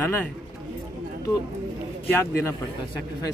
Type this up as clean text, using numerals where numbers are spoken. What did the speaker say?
है तो त्याग देना पड़ता है, सैक्रिफाइस।